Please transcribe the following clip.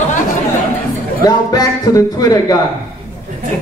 Now back to the Twitter guy.